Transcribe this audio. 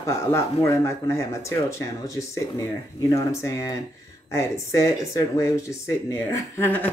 A lot more than like when I had my tarot channel. It's just sitting there. You know what I'm saying? I had it set a certain way. It was just sitting there.